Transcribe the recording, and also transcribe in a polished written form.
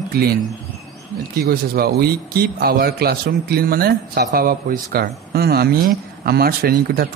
Clean. কি কৈছে চোৱা, "We keep our classroom clean" মানে চাফা বা পৰিষ্কাৰ। আমি আমাৰ শ্ৰেণীকোঠাটো।